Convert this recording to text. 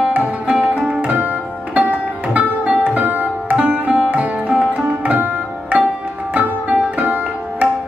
(no speech)